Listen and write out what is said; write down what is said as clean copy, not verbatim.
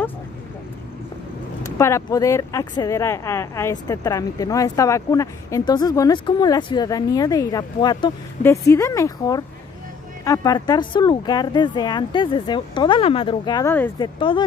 Para poder acceder a este trámite, ¿no? A esta vacuna. Entonces, bueno, es como la ciudadanía de Irapuato decide mejor apartar su lugar desde antes, desde toda la madrugada, desde todo.